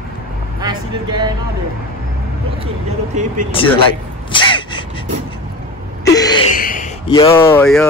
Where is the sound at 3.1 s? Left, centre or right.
Right.